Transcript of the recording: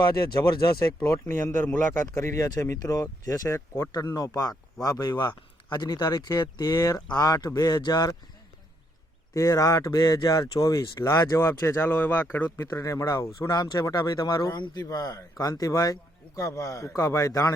આજે જબરજસ્ત એક પ્લોટની અંદર મુલાકાત કરી રહ્યા છે મિત્રો, જે છે કોટનનો પાક. વાહ ભાઈ વાહ! આજની તારીખ છે 13/8/2024. લા જવાબ છે. ચાલો એવા ખેડૂત મિત્રને મળાવું. શું નામ છે મોટાભાઈ તમારું? કાંતિભાઈ. કાંતિભાઈ. ઉકાભાઈ. ઉકાભાઈ ધાણ.